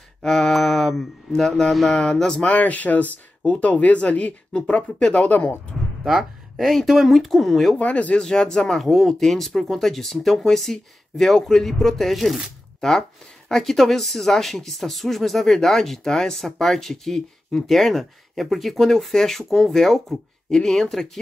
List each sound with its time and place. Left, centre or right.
0.2 s mantra: centre
1.9 s speech: centre
2.5 s speech: left
5.7 s a sound: centre
6.0 s speech: centre
7.8 s speech: left
8.2 s speech: centre
8.7 s speech: centre